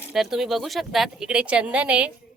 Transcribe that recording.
तर तुम्ही बघू शकतात, इकडे चंदन आहे.